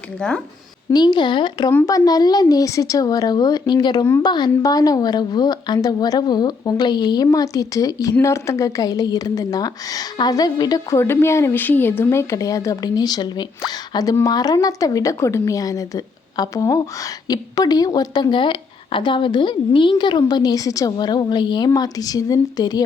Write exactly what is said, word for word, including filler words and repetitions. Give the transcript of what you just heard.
நீங்கள் ரொம்ப நல்லா நேசித்த உறவு, நீங்கள் ரொம்ப அன்பான உறவு, அந்த உறவு உங்களை ஏமாற்றிட்டு இன்னொருத்தங்க கையில் இருந்துன்னா அதை விட கொடுமையான விஷயம் எதுவுமே கிடையாது அப்படின்னே சொல்வேன். அது மரணத்தை விட கொடுமையானது. அப்போது இப்படி ஒருத்தங்க, அதாவது நீங்கள் ரொம்ப நேசித்த உறவு உங்களை ஏமாத்திச்சுதுன்னு தெரிய.